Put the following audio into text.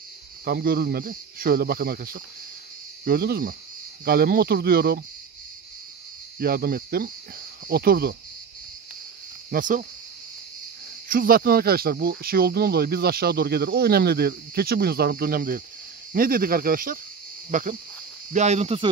Tam görülmedi. Şöyle bakın arkadaşlar. Gördünüz mü? Kalemim otur diyorum. Yardım ettim. Oturdu. Nasıl? Şu zaten arkadaşlar bu şey olduğundan dolayı biz aşağı doğru gelir. O önemli değil. Keçi boynuzlarının önemli değil. Ne dedik arkadaşlar? Bakın bir ayrıntı.